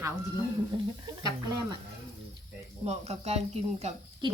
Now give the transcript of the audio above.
าวจริงเนาะกับแกล้มอ่ะ เหมาะกับการกินกับ